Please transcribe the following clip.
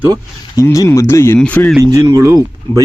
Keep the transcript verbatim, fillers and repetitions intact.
Engine ಮೊದಲೇ Enfield ಇಂಜಿನ್ಗಳು. Bike.